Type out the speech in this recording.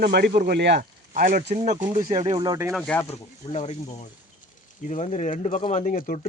மடிப்பு இருக்கும் இல்லையா, அதில் ஒரு சின்ன குண்டூசி அப்படியே உள்ள விட்டிங்கன்னா கேப் இருக்கும், உள்ள வரைக்கும் போகும். இது வந்து ரெண்டு பக்கம் வந்து இங்கே தொட்டு.